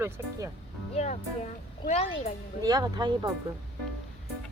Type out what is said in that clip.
새끼야. 얘가 고양이가 있는 거야. 근데 얘가 다 해봐 그럼.